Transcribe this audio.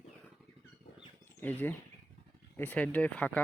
এই যে এই সাইডটায় ফাঁকা।